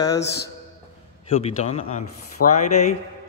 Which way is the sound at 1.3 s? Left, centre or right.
Centre.